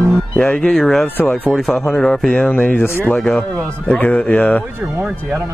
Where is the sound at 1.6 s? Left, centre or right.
Centre; by 3.1 s left.